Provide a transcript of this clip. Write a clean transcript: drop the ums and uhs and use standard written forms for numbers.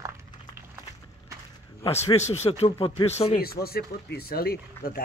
A svi su se tu potpisali? Svi smo se potpisali da.